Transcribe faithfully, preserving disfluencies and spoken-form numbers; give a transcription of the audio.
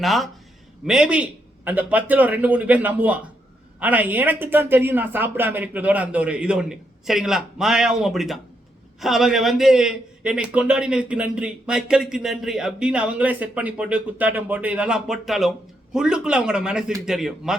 Maybe அந்த பத்துல ஒரு ரெண்டு மூணு பேர் நம்புவான். ஆனா எனக்கு தான் தெரியும் நான் சாப்பிடாம இருக்கிறதோட அந்த ஒரு இது ஒண்ணு, சரிங்களா? மாயாவும் அப்படித்தான். அவங்க வந்து என்னை கொண்டாடினதுக்கு நன்றி, மக்களுக்கு நன்றி அப்படின்னு அவங்களே செட் பண்ணி போட்டு குத்தாட்டம் போட்டு இதெல்லாம் போட்டாலும் உள்ளுக்குள்ள அவங்களோட மனசுக்கு தெரியும்.